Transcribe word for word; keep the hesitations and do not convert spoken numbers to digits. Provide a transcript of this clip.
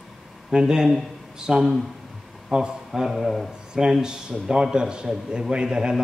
And then some of her uh, friend's daughter said, "Why the hell